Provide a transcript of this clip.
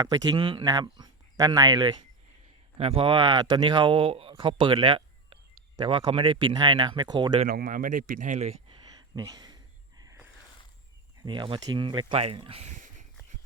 ไปทิ้งนะครับ ด้านในเลย นะเพราะว่าตอนนี้เขาเปิดแล้ว แต่ว่าเขาไม่ได้ปิดให้นะแมคโครเดินออกมาไม่ได้ปิดให้เลย นี่เอามาทิ้งใกล้ๆเนี่ย